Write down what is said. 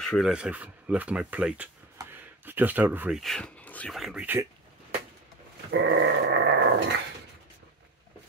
Just realised I've left my plate. It's just out of reach. Let's see if I can reach it.